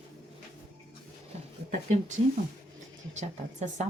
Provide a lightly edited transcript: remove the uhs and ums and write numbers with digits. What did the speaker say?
Так, таким чином, дівчата, це саме.